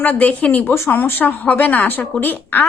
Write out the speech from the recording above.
আমরা দেখে নিব, সমস্যা হবে না আশা করি।